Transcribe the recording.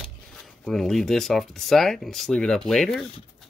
We're going to leave this off to the side and sleeve it up later.